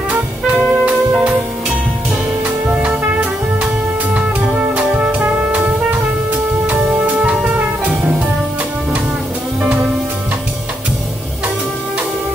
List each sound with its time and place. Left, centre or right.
0.1 s music: right
3.6 s music: centre
4.6 s jazz: right